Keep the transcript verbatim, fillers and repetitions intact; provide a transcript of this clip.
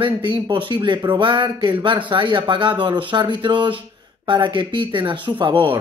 Imposible probar que el Barça haya pagado a los árbitros para que piten a su favor.